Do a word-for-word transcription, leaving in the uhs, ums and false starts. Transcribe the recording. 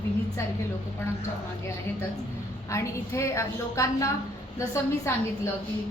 विनीतसारखे लोक पण आमच्या मागे आहेतच. आणि इथे अ, लोकांना जसं मी सांगितलं की.